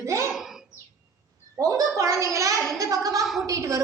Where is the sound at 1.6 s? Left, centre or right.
Right.